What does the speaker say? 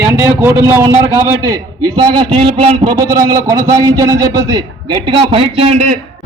NDA కూటమిలో ఉన్నారు కాబట్టి విశాఖ స్టీల్ ప్లాంట్ ప్రభుత్వ రంగంలో కొనసాగించండి అని చెప్పేసి గట్టిగా ఫైట్ చేయండి.